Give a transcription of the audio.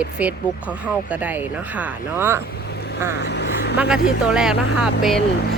Facebook ของเฮาก็ได้เนาะค่ะเนาะ มากันที่ตัวแรกนะคะเป็น